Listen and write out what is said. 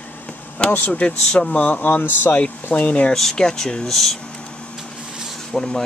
I also did some on-site plein air sketches. One of my